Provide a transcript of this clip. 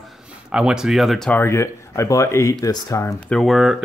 I went to the other Target. I bought 8 this time. There were